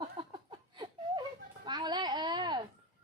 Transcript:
วางมาเลย เออ